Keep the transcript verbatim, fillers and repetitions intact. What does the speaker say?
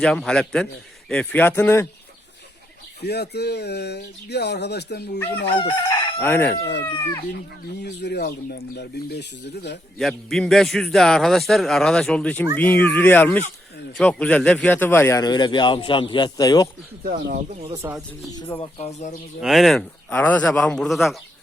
Halep'ten. E, fiyatını Fiyatı e, bir arkadaştan uygun aldık. Aynen. E, bi- bin, bin yüz liraya aldım ben bunları. bin beş yüz lira da. Ya bin beş yüz de arkadaşlar, arkadaş olduğu için bin yüz liraya almış. Çok güzel de fiyatı var yani, öyle bir amşam fiyatı da yok. İki tane aldım. O da sadece şurada bak gazlarımız var. Aynen. Arkadaşlar bakın burada da.